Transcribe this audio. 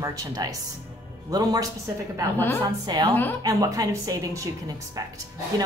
Merchandise. A little more specific about what's on sale and what kind of savings you can expect.